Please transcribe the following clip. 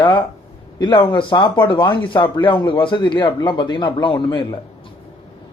இல்லை அவங்க சாப்பாடு வாங்கி சாப்பிடலையா, அவங்களுக்கு வசதி இல்லையா அப்படிலாம் பார்த்தீங்கன்னா அப்படிலாம் ஒன்றுமே இல்லை.